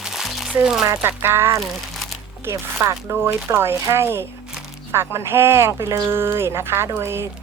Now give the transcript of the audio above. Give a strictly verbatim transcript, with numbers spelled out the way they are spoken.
ซึ่งมาจากการ เก็บฝักโดยปล่อยให้ ฝักมันแห้งไปเลยนะคะ โดย